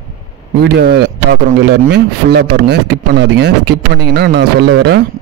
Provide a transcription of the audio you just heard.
Video பார்க்குறவங்க எல்லாருமே ஃபுல்லாக பாருங்கள், ஸ்கிப் பண்ணாதீங்க. ஸ்கிப் பண்ணிங்கன்னா நான் சொல்ல வர